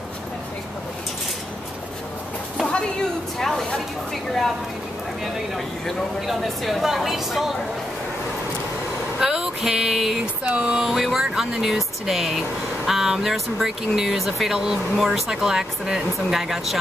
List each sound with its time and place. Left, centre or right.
3.3 s speech: centre
9.2 s a sound: centre
10.4 s speech: centre
10.9 s speech: centre